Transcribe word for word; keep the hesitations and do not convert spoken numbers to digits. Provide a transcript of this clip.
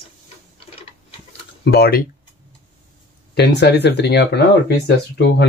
Body. Ten sarees எடுத்துட்டீங்க அப்படின்னா ஒரு piece just two hundred.